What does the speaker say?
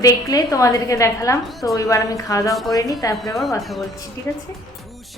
দেখলে তোমাদেরকে দেখালাম। তো এবার আমি খাওয়া দাওয়া করে নিই, তারপরে আবার কথা বলছি, ঠিক আছে?